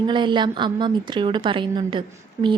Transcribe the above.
കാര്യങ്ങളെല്ലാം അമ്മ മിത്രയോട് പറയുന്നുണ്ട്.